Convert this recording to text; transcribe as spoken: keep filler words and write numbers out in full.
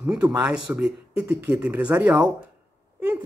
Muito mais sobre etiqueta empresarial, entre